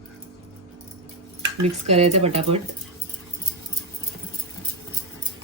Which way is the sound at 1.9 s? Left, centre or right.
Centre.